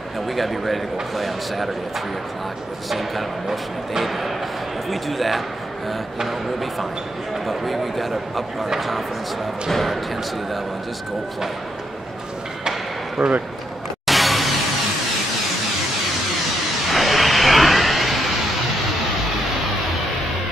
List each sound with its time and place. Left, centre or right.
0.4 s speech: centre
2.9 s speech: centre
13.2 s a man's voice: centre
14.0 s music: centre
16.9 s vehicle: centre